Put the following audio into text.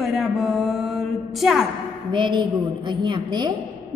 બરાબર 4. Very good. અહીં આપણે.